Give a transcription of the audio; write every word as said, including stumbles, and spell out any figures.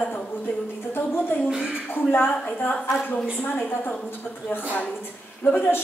התרבות היהודית. התרבות היהודית כולה הייתה עד לא מזמן הייתה תרבות פטריארכלית. לא בגלל.